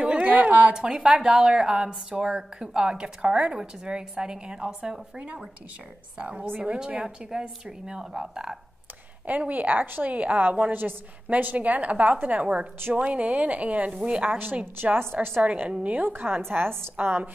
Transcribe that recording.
You will get a $25 store gift card, which is very exciting, and also a free Network t-shirt. So we'll be reaching out to you guys through email about that. And we actually want to just mention again about the network. Join in, and we actually just are starting a new contest.